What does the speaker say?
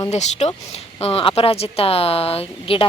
ಒಂದಿಷ್ಟು ಅಪರಾಜಿತ ಗಿಡ.